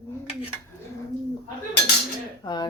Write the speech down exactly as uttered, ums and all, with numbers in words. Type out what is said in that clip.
আর।